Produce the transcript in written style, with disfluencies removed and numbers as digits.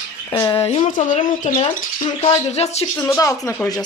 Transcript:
Yumurtaları muhtemelen kaydıracağız. Çıktığında da altına koyacağız.